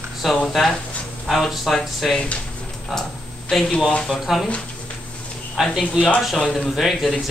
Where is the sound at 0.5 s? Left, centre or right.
Centre.